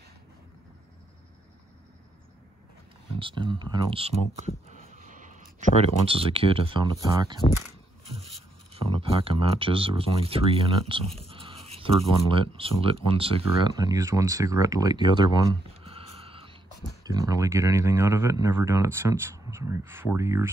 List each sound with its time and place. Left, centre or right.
3.2 s speech: centre
4.2 s speech: left
4.6 s speech: right
9.2 s speech: centre